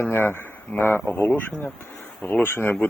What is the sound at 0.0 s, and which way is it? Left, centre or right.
A man's voice, centre.